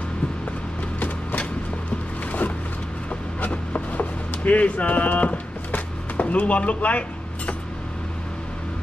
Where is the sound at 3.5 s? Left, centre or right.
Left.